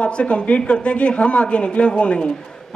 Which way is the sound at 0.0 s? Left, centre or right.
Left.